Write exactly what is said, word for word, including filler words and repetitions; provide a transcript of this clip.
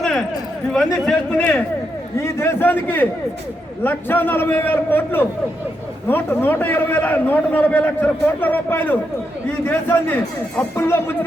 ఇవన్నీ చేస్తూనే ఈ దేశానికి లక్ష నలభై వేల కోట్లు, నూట నూట ఇరవై నూట నలభై లక్షల కోట్ల రూపాయలు ఈ దేశాన్ని అప్పుల్లో ముంచి.